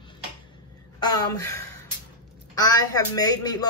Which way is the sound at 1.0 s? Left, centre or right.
Centre.